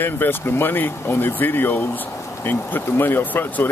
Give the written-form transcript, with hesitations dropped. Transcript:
Invest the money on their videos and put the money up front so.